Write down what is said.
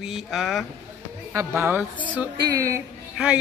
We are about to eat. Hi.